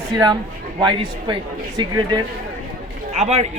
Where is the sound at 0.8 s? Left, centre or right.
Centre.